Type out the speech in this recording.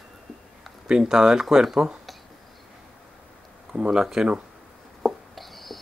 Pintada el cuerpo, como la que no.